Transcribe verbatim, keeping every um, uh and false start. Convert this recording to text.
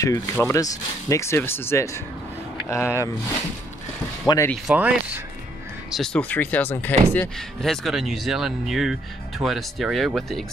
Two kilometers. Next service is at um, one eighty-five, so still three thousand K's there. It has got a New Zealand new Toyota stereo with the